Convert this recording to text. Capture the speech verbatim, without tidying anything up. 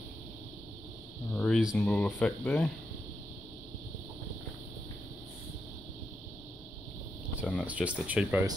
A reasonable effect there. So and that's just the cheapo.